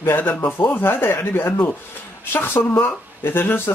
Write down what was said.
بهذا المفهوم، فهذا يعني بأنه شخص ما يتجسس.